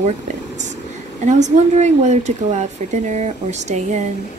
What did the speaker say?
Work bits, and I was wondering whether to go out for dinner or stay in.